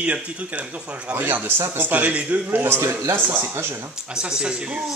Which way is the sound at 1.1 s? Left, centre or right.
Right.